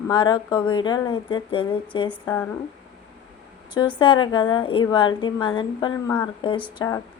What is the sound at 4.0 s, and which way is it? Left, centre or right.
Speech, centre.